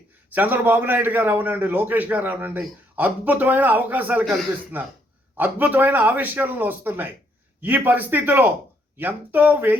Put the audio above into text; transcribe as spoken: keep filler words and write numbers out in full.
చంద్రబాబు నాయుడు గారు అవనండి, లోకేష్ గారు అవనండి, అద్భుతమైన అవకాశాలు కల్పిస్తున్నారు, అద్భుతమైన ఆవిష్కరణలు వస్తున్నాయి. ఈ పరిస్థితిలో ఎంతో.